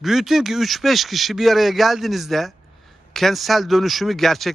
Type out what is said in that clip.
Büyütün ki 3-5 kişi bir araya geldiğinizde kentsel dönüşümü gerçek.